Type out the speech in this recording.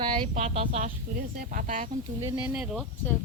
এই পাতা চাষ করেছে, পাতা এখন তুলে নিয়ে রচ্ছে।